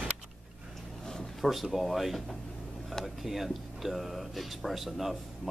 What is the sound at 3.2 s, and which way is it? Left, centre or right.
Speech, centre.